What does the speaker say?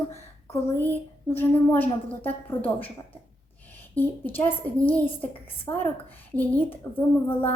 Коли вже не можна було так продовжувати. І під час однієї з таких сварок Ліліт вимовила.